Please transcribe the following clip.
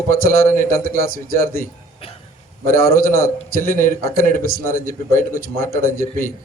పచ్చలారని 10th class విద్యార్థి మరి ఆ రోజున చెల్లిని అక్క నడిపిస్తున్నారని చెప్పి బయటకు వచ్చి మాట్లాడని చెప్పి.